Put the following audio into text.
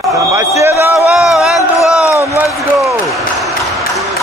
Байседова, and one, let's go!